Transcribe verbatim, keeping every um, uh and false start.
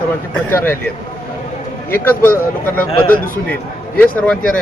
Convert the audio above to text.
सर्वांचे प्रचार रॅली आहेत. एकच ब- लोकांना बदल दिसून येईल, जे सर्वांच्या.